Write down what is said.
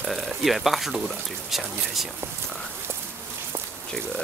180度的这种相机才行啊。这个。